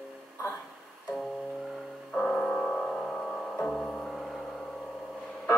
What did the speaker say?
I.